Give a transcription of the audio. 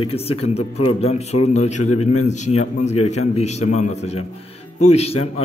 Sıkıntı, problem, sorunları çözebilmeniz için yapmanız gereken bir işlemi anlatacağım. Bu işlem